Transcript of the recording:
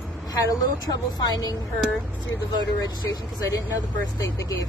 Had a little trouble finding her through the voter registration because I didn't know the birth date they gave.